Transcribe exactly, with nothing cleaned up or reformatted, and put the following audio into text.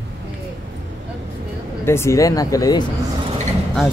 De sirena que le dicen. Ah,